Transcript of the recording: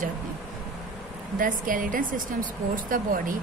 जाते हैं। The skeleton system supports the body.